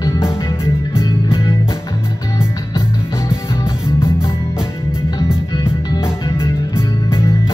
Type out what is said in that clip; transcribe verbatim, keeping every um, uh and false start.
(no speech)